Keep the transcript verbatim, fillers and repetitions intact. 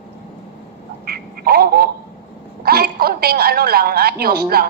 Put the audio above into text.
Oo. Kahit konting ano lang, ayos Oo. lang.